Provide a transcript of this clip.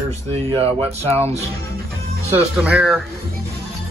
Here's the Wet Sounds system here.